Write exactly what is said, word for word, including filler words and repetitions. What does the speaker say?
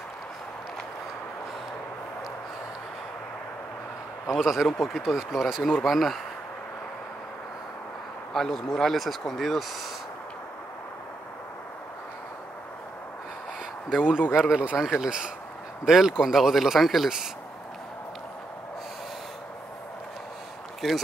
Vamos a hacer un poquito de exploración urbana a los murales escondidos de un lugar de Los Ángeles, del condado de Los Ángeles. ¿Quieren